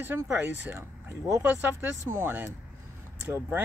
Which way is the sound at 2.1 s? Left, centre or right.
Right.